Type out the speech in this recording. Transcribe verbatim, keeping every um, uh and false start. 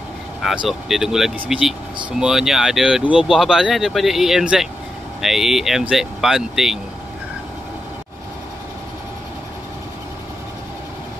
Ha, so dia tunggu lagi sebiji. Semuanya ada dua buah bas eh, daripada A M Z. A M Z Banting.